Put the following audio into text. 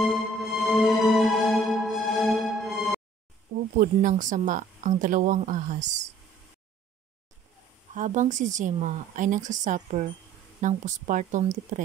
Ubod ng sama ang dalawang ahas. Habang si Gemma ay nagsasuffer ng postpartum depression.